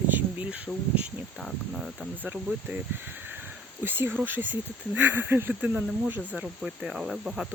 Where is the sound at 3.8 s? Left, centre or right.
Right; by 7.4 s centre.